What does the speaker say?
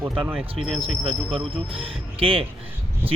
પોતાનો એક્સપિરિયન્સ એક રજૂ કરું છું કે.